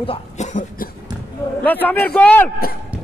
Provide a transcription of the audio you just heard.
ल समीर गोल।